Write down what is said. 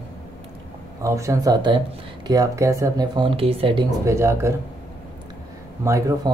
Options आता है कि आप कैसे अपने फ़ोन की सेटिंग्स पे जाकर माइक्रोफोन।